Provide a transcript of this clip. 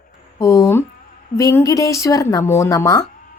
ഓം വെങ്കിടേശ്വർ നമോ നമ.